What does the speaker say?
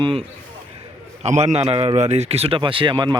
আমার নানার বাড়ির কিছুটা পাশে আমার।